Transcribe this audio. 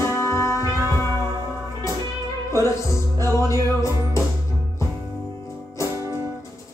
Put a spell on you.